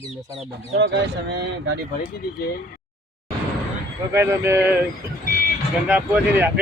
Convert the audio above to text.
ચલો ગાઈસ, અમે ગાડી ભરી દીધી છે. તો ગાઈસ, અમે ગંગા પહોંચીને.